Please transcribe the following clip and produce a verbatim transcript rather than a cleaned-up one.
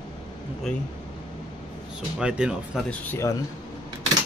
Okay. So kahit in off natin susian.